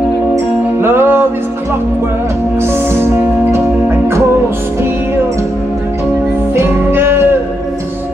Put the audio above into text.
Love is clockworks and cold steel fingers.